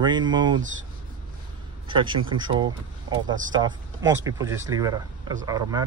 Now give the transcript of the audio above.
Rain modes, traction control, all that stuff. Most people just leave it as automatic.